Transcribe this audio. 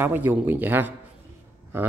mét vuông quý anh chị ha.